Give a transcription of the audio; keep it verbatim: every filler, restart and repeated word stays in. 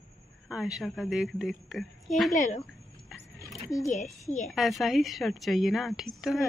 आयशा का देख देख कर। यही ले लो। Yes yes. ऐसा ही शर्ट चाहिए ना, ठीक तो है।